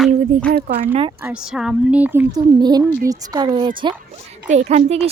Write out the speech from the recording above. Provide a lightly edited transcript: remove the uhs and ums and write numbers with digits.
New দীঘার corner, আর সামনে কিন্তু মেন বিচটা রয়েছে। তো এখান থেকে।